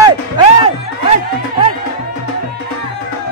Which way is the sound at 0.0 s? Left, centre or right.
Centre.